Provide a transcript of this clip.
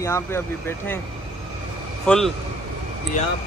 यहाँ पे अभी बैठे हैं फुल यहाँ।